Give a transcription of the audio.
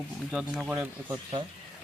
যত্ন করে করতে হয়।